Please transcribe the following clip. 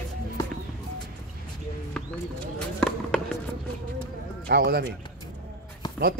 Vamos, Dani. No.